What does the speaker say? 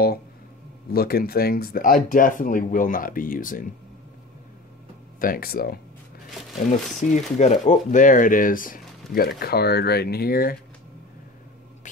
Looking things that I definitely will not be using. Thanks, though. And let's see if we got a... Oh, there it is. We got a card right in here.